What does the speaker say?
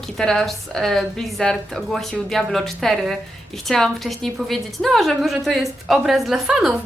I teraz Blizzard ogłosił Diablo 4 i chciałam wcześniej powiedzieć, no, że może to jest obraz dla fanów.